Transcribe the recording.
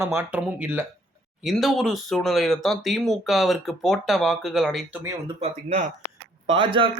மாற்றமும் இல்லை. இந்த ஒரு சூழ்நிலையில தான் திமுகவிற்கு போட்ட வாக்குகள் அனைத்துமே வந்து பார்த்தீங்கன்னா பாஜக.